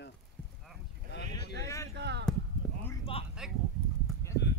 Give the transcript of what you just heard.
Kurwa!